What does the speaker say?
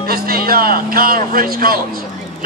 Is the car of Reece Collins.